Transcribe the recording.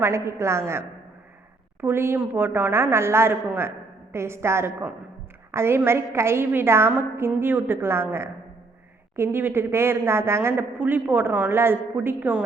வணக்கிக்கலாங்க. புளியும் போட்டோன்னா நல்லா இருக்குங்க, டேஸ்ட்டாக இருக்கும். அதே மாதிரி கைவிடாமல் கிண்டி விட்டுக்கலாங்க. கிண்டி விட்டுக்கிட்டே இருந்தால் தாங்க இந்த புளி போடுறோம்ல அது பிடிக்குங்க.